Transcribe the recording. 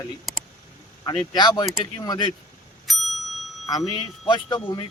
झाली आणि त्या बैठकीमध्येच आम्ही स्पष्ट भूमिका.